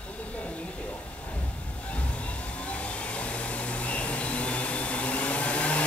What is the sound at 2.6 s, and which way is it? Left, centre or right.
Vacuum cleaner, left.